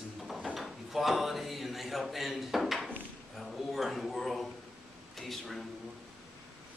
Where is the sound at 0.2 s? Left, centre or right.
Centre.